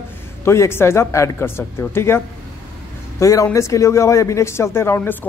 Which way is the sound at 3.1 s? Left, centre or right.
Left.